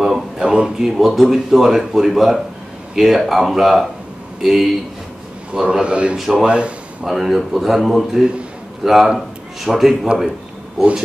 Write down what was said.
এমনকি মধ্যবিত্ত অনেক পরিবারকে আমরা এই করোনাকালীন সময় মাননীয় প্রধানমন্ত্রীর ত্রাণ সঠিকভাবে পৌঁছে।